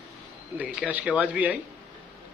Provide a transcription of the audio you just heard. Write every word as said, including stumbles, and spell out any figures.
देखिए कैश की आवाज़ भी आई।